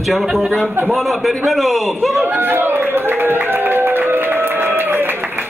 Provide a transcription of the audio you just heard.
Pajama program. Come on up, Betty Reynolds.